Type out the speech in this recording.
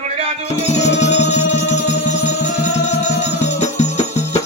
రాజు.